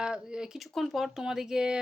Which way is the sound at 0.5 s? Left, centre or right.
Centre.